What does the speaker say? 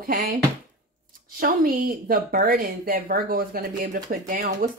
Okay. Show me the burdens that Virgo is going to be able to put down. What's